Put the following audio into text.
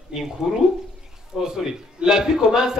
Inkuru, oh sorry, la vie commence.